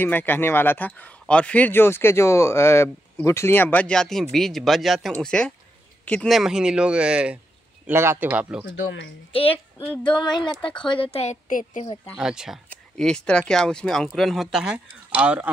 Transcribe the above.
मैं कहने वाला था। और फिर जो उसके जो गुठलियाँ बच जाती हैं, बीज बच जाते हैं, उसे कितने महीने लोग लगाते हो आप लोग? 2 महीने। 1-2 महीना तक हो जाता है, इतने इतने होता है। अच्छा, इस तरह क्या उसमें अंकुरन होता है और।